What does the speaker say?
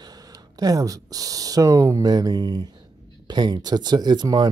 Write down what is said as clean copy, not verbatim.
They have so many paints. It's mind